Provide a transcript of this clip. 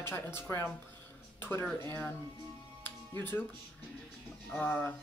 Instagram, Twitter, and YouTube.